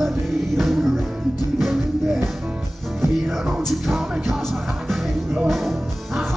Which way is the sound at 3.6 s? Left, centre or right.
Centre.